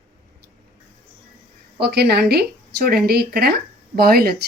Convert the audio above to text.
ఓకేనా అండి? చూడండి, ఇక్కడ బాయిల్ వచ్చి.